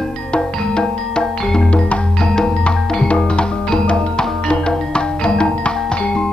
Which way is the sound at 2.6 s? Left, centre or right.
Left.